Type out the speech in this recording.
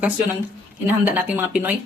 Okasyon ng hinahanda nating mga Pinoy.